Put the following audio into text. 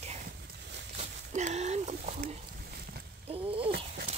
นั่นทุกคน นี่